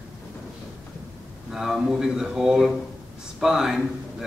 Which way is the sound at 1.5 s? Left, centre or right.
Centre.